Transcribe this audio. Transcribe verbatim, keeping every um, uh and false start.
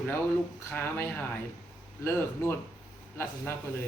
แล้วลูกค้าไม่หายเลิกนวดราชสำนักไปเลย